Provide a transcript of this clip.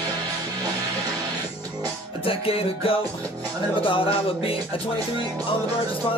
A decade ago, I never thought I would be at 23 on the verge of.